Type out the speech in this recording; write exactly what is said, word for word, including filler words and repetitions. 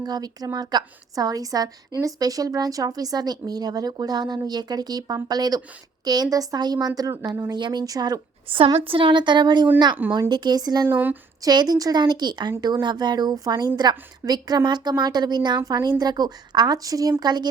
Vikramarka. Sorry sir, నేను special branch ఆఫీసర్ని. మీరెవరూ కూడా నన్ను ఎక్కడికి పంపలేదు. కేంద్ర స్థాయి మంత్రులు నన్ను నియమించారు. సంవత్సరాల తరబడి ఉన్న మొండి కేసులను ఛేదించడానికి అంటూ నవ్వాడు ఫణీంద్ర. విక్రమార్క మాటలు విన్న ఫణీంద్రకు ఆశ్చర్యం కలిగింది.